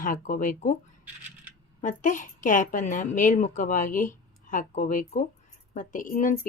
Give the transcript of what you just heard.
ಹಾಕ್ಕೋಬೇಕು ಮತ್ತು ಕ್ಯಾಪನ್ನು ಮೇಲ್ಮುಖವಾಗಿ ಹಾಕ್ಕೋಬೇಕು. ಮತ್ತು ಇನ್ನೊಂದು.